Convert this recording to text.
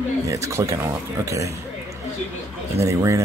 Yeah, it's clicking off. Okay. And then he ran